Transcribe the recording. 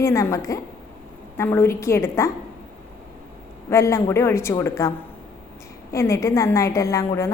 ഇനി നമുക്ക് നമ്മൾ ഉരുക്കിയെടുത്ത വെള്ളം കൂടി ഒഴിച്ചു കൊടുക്കാം. എന്നിട്ട് നന്നായിട്ടെല്ലാം കൂടി ഒന്ന്